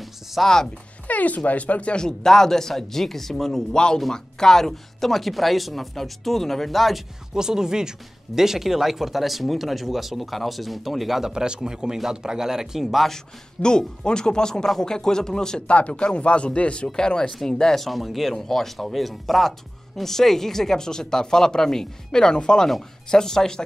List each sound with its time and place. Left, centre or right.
0.0 s music: centre
1.0 s speech: left
2.0 s speech: centre
3.7 s speech: left; by 7.0 s centre
7.3 s speech: centre
12.8 s speech: centre
13.1 s speech: centre
15.6 s speech: left
17.7 s speech: centre